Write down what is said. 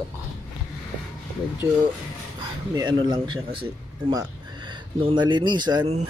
Medyo may ano lang siya kasi nung nalinisan.